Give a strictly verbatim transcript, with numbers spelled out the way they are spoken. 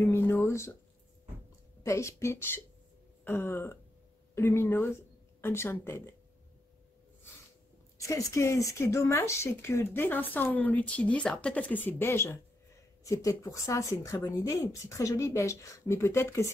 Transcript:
Luminose Peach, Peach, euh, Luminose Enchanted. Ce qui, ce qui est, ce qui est dommage, c'est que dès l'instant où on l'utilise, alors peut-être parce que c'est beige, c'est peut-être pour ça, c'est une très bonne idée, c'est très joli beige, mais peut-être que c'est